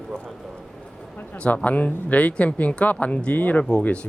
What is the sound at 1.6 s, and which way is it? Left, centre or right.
Speech, left.